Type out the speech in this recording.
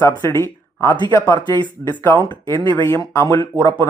Subsidy, അധിക purchase discount എന്നിവയും അമുൽ ഉറപ്പു.